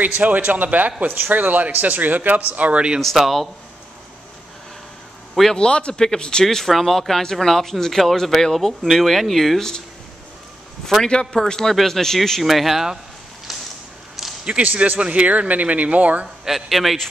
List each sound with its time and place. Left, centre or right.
0.0 s a man's voice: right
3.2 s speech: centre
5.3 s a man's voice: centre
5.6 s a man's voice: centre
6.4 s speech: centre
11.1 s a man's voice: centre
13.5 s a sound: centre
15.0 s speech: right
16.4 s speech: centre